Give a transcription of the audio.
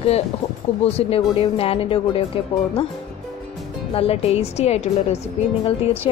കുബൂസിന്റെ കൂടെയും നാനിന്റെ കൂടെയൊക്കെ പോകുന്ന നല്ല ടേസ്റ്റി ആയിട്ടുള്ള റെസിപ്പി. നിങ്ങൾ തീർച്ചയായിട്ടും.